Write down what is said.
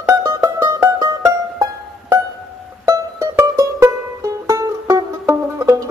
(no speech)